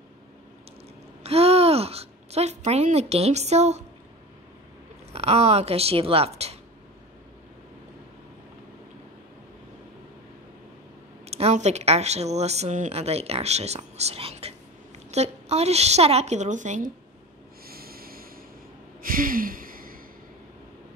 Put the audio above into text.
Oh, is my friend in the game still? Oh, okay, she left. I don't think Ashley listened. I think Ashley's not listening. It's like, oh, just shut up, you little thing.